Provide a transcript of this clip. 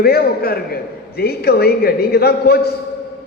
உட்காருங்க, ஜெயிக்க வைங்க. நீங்க தான் கோச்.